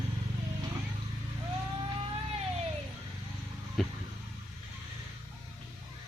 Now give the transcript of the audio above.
(no speech)